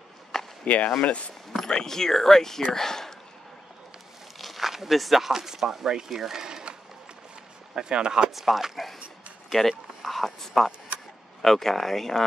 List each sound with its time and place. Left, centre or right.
0.3 s chop: centre
0.7 s speech: left
1.7 s speech: centre
4.4 s speech: centre; by 8.3 s right
8.3 s speech: centre